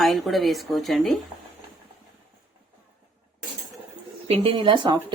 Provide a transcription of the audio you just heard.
Oil కూడా వేసుకోవచ్చండి. పిండిని ఇలా సాఫ్ట్.